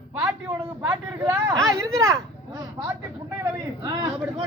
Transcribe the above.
பாட்டி உனக்கு பாட்டி இருக்குதா? இருக்கிறா. பாட்டி புண்டையில வை. அப்படி.